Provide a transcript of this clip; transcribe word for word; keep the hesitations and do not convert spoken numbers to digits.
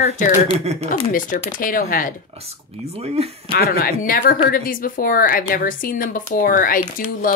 Character of Mister Potato Head. A squeezeling? I don't know. I've never heard of these before. I've never seen them before. I do love